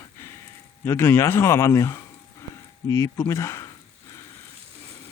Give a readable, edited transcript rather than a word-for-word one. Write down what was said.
여기는 야생화가 많네요. 이쁩니다.